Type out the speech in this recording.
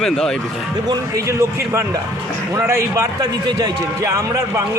দাদা এই বিষয়ে? দেখুন, এই যে লক্ষ্মীর ভাণ্ডার, ওনারা এই বার্তা দিতে চাইছেন যে আমরা বাংলা।